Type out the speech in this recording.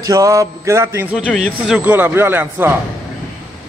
条给它顶出就一次就够了，不要两次啊。